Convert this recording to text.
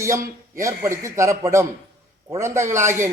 ஏற்படுத்தி தரப்படும். குழந்தைகளாகிய.